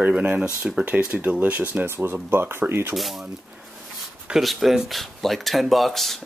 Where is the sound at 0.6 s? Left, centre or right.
Centre.